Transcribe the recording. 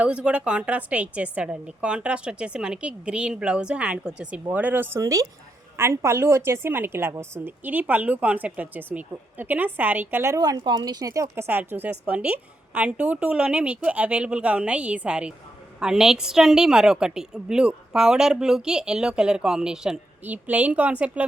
Blouse కూడా కాంట్రాస్టే ఇచ్చేస్తాడండి. Contrast వచ్చేసి మనకి గ్రీన్ బ్లౌజ్, హ్యాండ్కి వచ్చేసి బోర్డర్ వస్తుంది. అండ్ పళ్ళు వచ్చేసి మనకి ఇలాగ వస్తుంది. ఇది పళ్ళు కాన్సెప్ట్ వచ్చేసి మీకు, ఓకేనా? శారీ colour and combination అయితే ఒక్కసారి చూసేసుకోండి. అండ్ 2 2లోనే మీకు అవైలబుల్గా ఉన్నాయి ఈ శారీ. అండ్ నెక్స్ట్ అండి, మరొకటి బ్లూ, పౌడర్ బ్లూకి yellow colour combination. ఈ ప్లెయిన్ కాన్సెప్ట్లో.